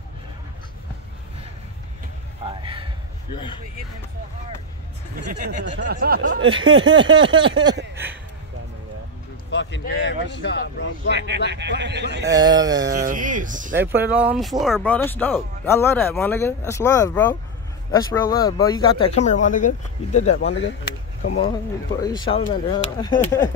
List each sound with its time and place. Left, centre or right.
2.4 s a sound: centre
5.1 s speech: right
6.5 s a sound: centre
7.9 s speech: centre
9.5 s speech: left
11.1 s speech: right
12.3 s a sound: centre
12.9 s speech: right
13.7 s speech: centre; by 20.4 s left
20.4 s speech: left
22.0 s speech: centre